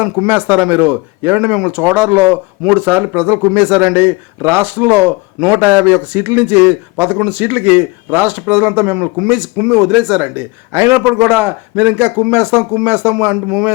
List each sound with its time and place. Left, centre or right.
0.3 s speech: centre
3.5 s speech: centre
9.1 s speech: centre
10.7 s a man's voice: right
11.0 s speech: centre